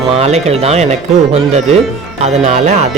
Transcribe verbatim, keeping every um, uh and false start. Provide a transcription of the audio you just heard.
மாலைகள் தான் எனக்கு உகந்தது. அதனால்.